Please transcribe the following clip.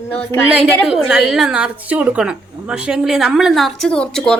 Full അതിന്റെ അകത്ത് നല്ല നിറച്ച് കൊടുക്കണം. പക്ഷേങ്കിൽ നമ്മൾ നിറച്ചത് കുറച്ച്.